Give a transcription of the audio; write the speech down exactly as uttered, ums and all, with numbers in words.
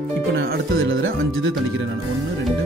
இப்போ நான் அடுத்தது எழுதுறேன், அஞ்சு இது தள்ளிக்கிறேன் நான். ஒன்று ரெண்டு.